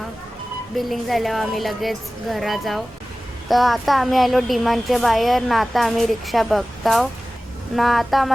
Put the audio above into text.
Billing झाल्यावर आम्ही लगेच घरा जाऊ. तर आता आम्ही आलो डिमांडच्या बाहेर ना. आता आम्ही रिक्षा बघताव ना. आता.